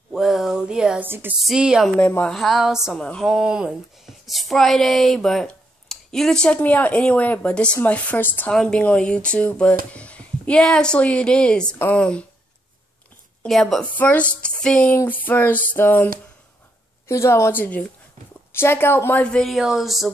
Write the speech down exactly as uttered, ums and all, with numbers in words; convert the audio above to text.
Well, yeah, as you can see, I'm in my house, I'm at home, and it's Friday, but you can check me out anywhere, but this is my first time being on YouTube, but yeah, actually it is. Um, yeah, but first thing first, um, here's what I want you to do. Check out my videos.